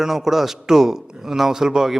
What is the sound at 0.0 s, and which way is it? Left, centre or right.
A man's voice, centre.